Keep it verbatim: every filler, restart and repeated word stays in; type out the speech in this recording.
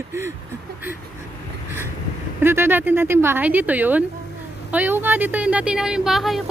Dito dati natin bahay. Dito yun? Ay, oo nga, dito yung dati namin bahay.